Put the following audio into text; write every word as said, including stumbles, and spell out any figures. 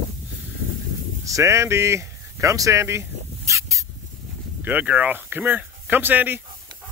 Sandy, come Sandy. Good girl. Come here. Come, Sandy.